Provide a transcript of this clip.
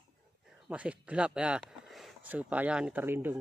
Masih gelap ya, supaya ini terlindung.